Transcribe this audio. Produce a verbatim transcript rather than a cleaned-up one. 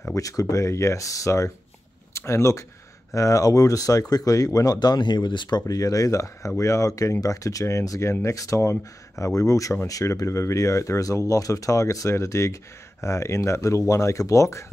uh, which could be a yes. So, and look, uh, I will just say quickly, we're not done here with this property yet either. Uh, we are getting back to Jands again next time. Uh, we will try and shoot a bit of a video. There is a lot of targets there to dig uh, in that little one acre block.